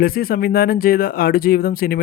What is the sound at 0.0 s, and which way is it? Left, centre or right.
Speech, left.